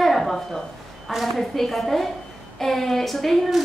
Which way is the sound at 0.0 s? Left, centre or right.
Centre.